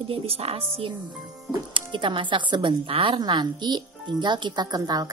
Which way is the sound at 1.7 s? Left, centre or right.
Right.